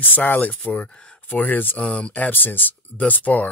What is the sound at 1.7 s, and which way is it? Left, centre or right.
Speech, left.